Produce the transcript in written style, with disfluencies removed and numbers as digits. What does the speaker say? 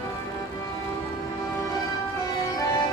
(no speech)